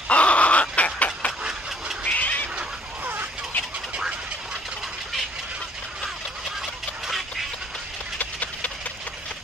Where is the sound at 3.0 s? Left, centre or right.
Right.